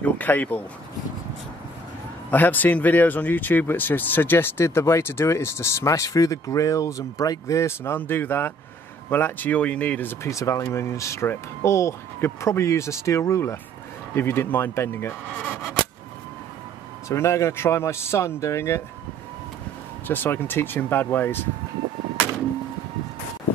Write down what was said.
Your cable. I have seen videos on YouTube which have suggested the way to do it is to smash through the grills and break this and undo that. Well, actually all you need is a piece of aluminium strip, or you could probably use a steel ruler if you didn't mind bending it. So we're now going to try my son doing it, just so I can teach him bad ways.